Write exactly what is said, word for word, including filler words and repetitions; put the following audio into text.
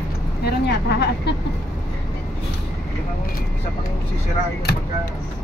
Meron yata. Yung ang isa pang sisirain yung pagka.